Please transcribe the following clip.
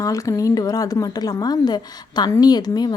நாளுக்கு நீண்டு வரும். அது மட்டும் இல்லாமல் அந்த தண்ணி எதுவுமே.